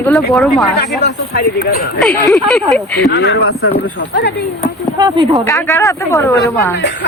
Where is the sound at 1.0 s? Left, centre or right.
Left.